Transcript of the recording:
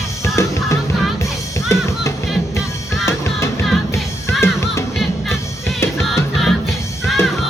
2 2 3 4 5 6 7 8 3 2 3 4 5 6 7 8 4 2 3 4 5 6.